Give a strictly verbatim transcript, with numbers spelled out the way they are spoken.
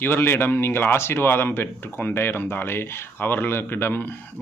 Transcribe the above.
இவர்களிடம் நீங்கள் ஆசீர்வாதம் பெற்றுக்கொண்டே இருந்தாலே அவர்களிடம்.